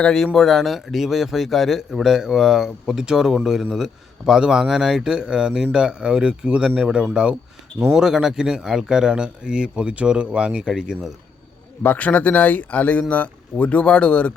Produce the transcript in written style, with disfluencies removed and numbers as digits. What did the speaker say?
കഴിയുമ്പോഴാണ് DYFIക്കാർ ഇവിടെ പൊതിച്ചോറ് കൊണ്ടുവരുന്നത്. അപ്പോൾ അത് വാങ്ങാനായിട്ട് നീണ്ട ഒരു ക്യൂ തന്നെ ഇവിടെ ഉണ്ടാവും. നൂറുകണക്കിന് ആൾക്കാരാണ് ഈ പൊതിച്ചോറ് വാങ്ങി കഴിക്കുന്നത്. ഭക്ഷണത്തിനായി അലയുന്ന ഒരുപാട് പേർക്ക്.